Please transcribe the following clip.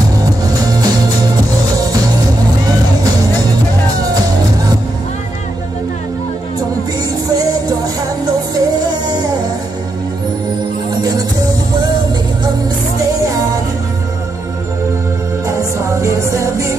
Don't be afraid, don't have no fear. I'm gonna tell the world, make it understand. As long as there be.